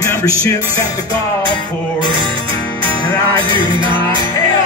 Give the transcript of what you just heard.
Memberships at the golf course, and I do not.